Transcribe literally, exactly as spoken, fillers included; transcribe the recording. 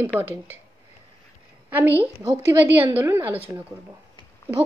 Important. আমি ভক্তিবাদী আন্দোলন আলোচনা করব।